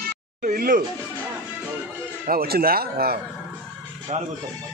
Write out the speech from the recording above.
ఇల్లు వచ్చిందా?